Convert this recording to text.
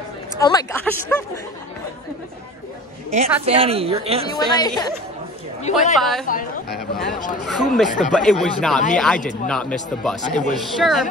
Oh my gosh. Aunt Fanny, your Aunt Fanny. 0.5. I have not watched. Who missed the bus? It was not me. I did not miss the bus. It was sure,